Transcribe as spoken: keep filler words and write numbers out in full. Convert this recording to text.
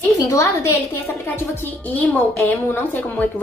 Enfim, do lado dele tem esse aplicativo aqui, Imo, Emo, não sei como é que